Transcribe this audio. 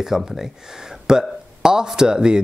Company. But after the